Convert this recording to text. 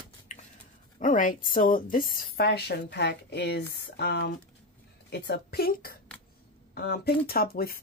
All right, so this fashion pack is it's a pink top with